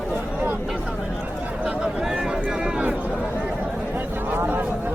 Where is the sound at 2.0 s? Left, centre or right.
Centre.